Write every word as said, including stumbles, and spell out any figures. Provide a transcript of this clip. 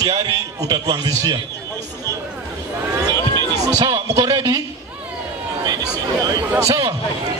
Tayari utatuanzishia. Sawa, mko ready? Sawa.